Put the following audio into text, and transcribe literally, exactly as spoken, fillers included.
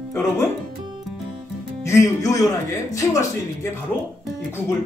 여러분 유연하게 사용할 수 있는 게 바로 이 구글.